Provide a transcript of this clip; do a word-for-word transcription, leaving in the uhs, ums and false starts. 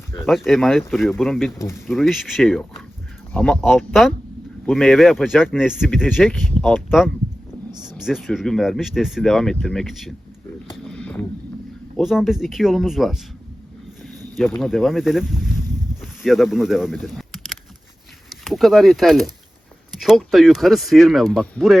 Evet. Bak emanet duruyor. Bunun bir duru hiçbir şey yok. Ama alttan bu meyve yapacak, nesli bitecek. Alttan bize sürgün vermiş nesli devam ettirmek için. Evet. O zaman biz iki yolumuz var. Ya buna devam edelim ya da buna devam edelim. Bu kadar yeterli. Çok da yukarı sıyırmayalım. Bak buraya.